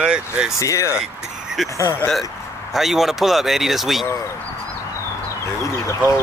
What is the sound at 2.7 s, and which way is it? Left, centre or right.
Speech, centre.